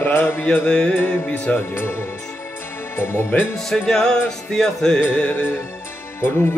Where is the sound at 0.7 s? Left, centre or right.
Left.